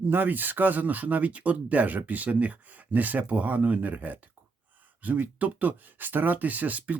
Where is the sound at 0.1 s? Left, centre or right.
Right.